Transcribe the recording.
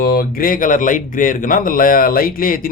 Grey colour, light grey இருக்குன்னா அந்த லைட்லேயே எத்தினி.